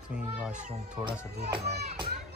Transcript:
Washroom थोड़ा सा दूर बनाया।